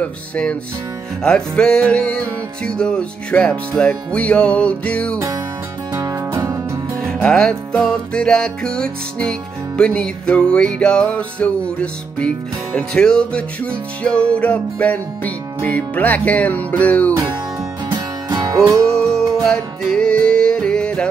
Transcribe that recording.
Of sense. I fell into those traps like we all do. I thought that I could sneak beneath the radar, so to speak, until the truth showed up and beat me black and blue. Oh, I did it.